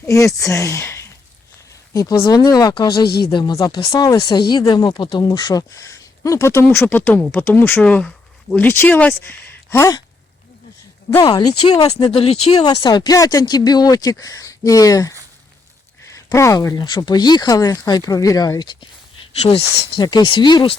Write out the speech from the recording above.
І це. І позвонила, каже, їдемо. Записалися, їдемо, тому що, ну, потому що лічилась. Га? Да, лічилась, не долічилася, опять антибіотик. І правильно, що поїхали, хай провіряють. Щось, якийсь вірус.